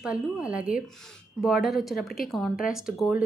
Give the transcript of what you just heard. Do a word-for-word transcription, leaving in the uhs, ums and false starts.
పళ్ళు, అలాగే బార్డర్ వచ్చేటప్పటికి కాంట్రాస్ట్ గోల్డ్.